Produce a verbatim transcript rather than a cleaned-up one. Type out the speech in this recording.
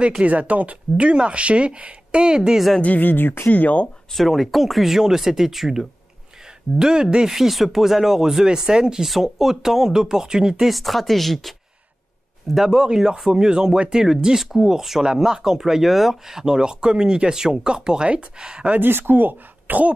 Avec les attentes du marché et des individus clients, selon les conclusions de cette étude. Deux défis se posent alors aux E S N qui sont autant d'opportunités stratégiques. D'abord, il leur faut mieux emboîter le discours sur la marque employeur dans leur communication corporate, un discours trop